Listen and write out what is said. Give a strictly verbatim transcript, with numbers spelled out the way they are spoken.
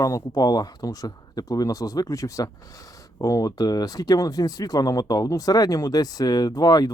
Ранок упала, тому що тепловий насос виключився. От, е, скільки він світла намотав? Ну, в середньому десь два і два.